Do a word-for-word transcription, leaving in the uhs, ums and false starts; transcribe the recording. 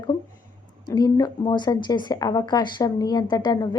నిన్ను మోసం చేసే అవకాశం నీ అంతటా నువ్వే.